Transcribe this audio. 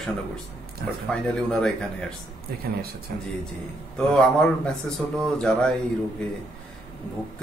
করছে, but finally ওনারা এখানে আসছে। এখানে এসেছে। জি জি। তো আমার মেসেজ হলো, যারা এই রোগে ভুগতে